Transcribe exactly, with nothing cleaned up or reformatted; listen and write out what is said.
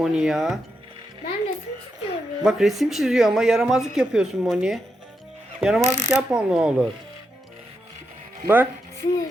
Moni ya. Ben resim çiziyorum. Bak resim çiziyor ama yaramazlık yapıyorsun Moni. Yaramazlık yapma ne olur. Bak. Sinir.